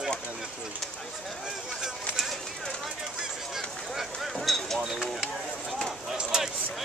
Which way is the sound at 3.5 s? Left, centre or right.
Centre.